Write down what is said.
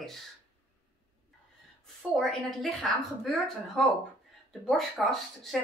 Is. Voor in het lichaam gebeurt een hoop. De borstkast zet